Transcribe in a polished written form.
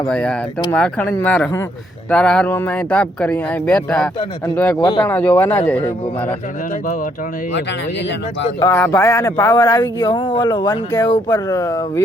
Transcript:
ભાઈ, હા, તું માખણ જ માર. હું તારા હારું અમે અહીં તાપ કરી અહીં બેઠા અને તું એક વટાણા જોવા ના જાય હે મારા. આ ભાઈ, આને પાવર આવી ગયો. હું ઓલો 1K ઉપર.